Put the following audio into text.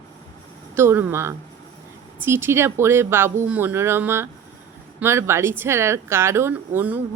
তোর মা। চিঠিটা পড়ে বাবু মনোরমা বাড়ি ছাড়ার কারণ অনুভব।